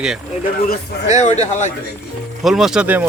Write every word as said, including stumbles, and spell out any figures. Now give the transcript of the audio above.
ফুল মাছটা দে।